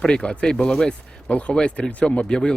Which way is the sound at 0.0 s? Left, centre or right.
Centre.